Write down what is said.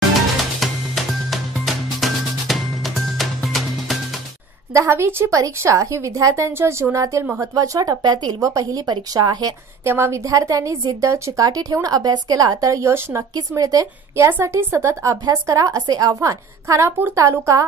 दहावीची परीक्षा ही विद्यार्थ्यांच्या जीवनातील महत्त्वाच्या टप्प्यातील व पहिली परीक्षा आहे. तेव्हा विद्यार्थ्यांनी जिद्द चिकाटी ठेवून अभ्यास केला तर यश नक्कीच मिळते. यासाठी सतत अभ्यास करा असे आवाहन खानापूर तालुका.